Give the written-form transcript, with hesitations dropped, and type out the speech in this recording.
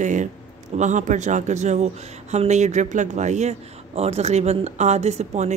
गए हैं। वहाँ पर जाकर जो है वो हमने ये ड्रिप लगवाई है और तकरीबन आधे से पौने।